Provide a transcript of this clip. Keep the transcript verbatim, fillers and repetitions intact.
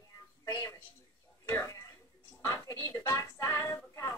Famished. Here, I could eat the backside of a cow.